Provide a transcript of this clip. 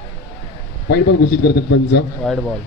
White ball घोषित करतात पंच. White ball.